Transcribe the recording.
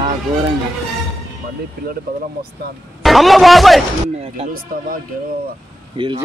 ఘోరంగా. మళ్ళీ పిల్లడి బదలం వస్తాను. అమ్మ బాబాయ్, గెలుస్తావా గెలవవా?